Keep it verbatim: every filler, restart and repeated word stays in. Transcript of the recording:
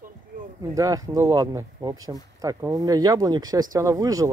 Да, ну ладно. В общем, так, у меня яблоня, к счастью, она выжила.